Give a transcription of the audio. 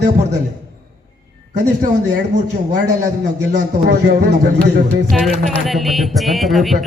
ಮಹದೇವಪುರದಲ್ಲಿ ಕನಿಷ್ಠ ಒಂದು 2-3 ವಾರ್ಡಲ್ಲಾದ್ರೂ ನಾವು ಗೆಲ್ಲುವಂಥ ಒಂದು ಶಕ್ತಿ ನಮ್ಮಲ್ಲಿ ಇದೆ ಇವತ್ತು. ಕಾರ್ಯಕ್ರಮದಲ್ಲಿ ಜೆ ರವಿ.